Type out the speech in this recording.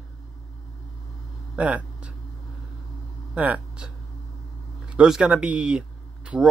That. There's gonna be